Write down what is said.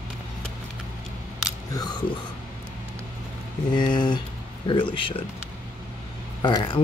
Yeah, I really should. Alright, I'm